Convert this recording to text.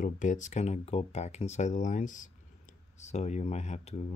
Little bits kind of go back inside the lines, so you might have to